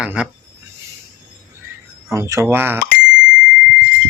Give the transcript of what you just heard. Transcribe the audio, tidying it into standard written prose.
ครับ ของโชว่าครับ